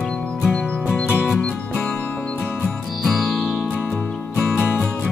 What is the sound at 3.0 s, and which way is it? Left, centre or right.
Music, centre.